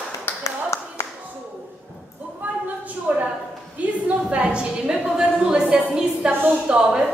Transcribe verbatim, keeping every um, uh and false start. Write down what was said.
Театрі шоу. Буквально вчора, пізно ввечері, ми повернулися з міста Полтави.